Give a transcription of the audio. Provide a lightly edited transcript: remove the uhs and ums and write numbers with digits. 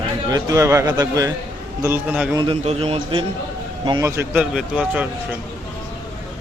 বেতুয়ায় বাঁকা থাকবে দৌলত খান, হাকিমুদ্দিন, তজুমুদ্দিন, মঙ্গল শিকদার, বেতুয়া, চর হোসেন।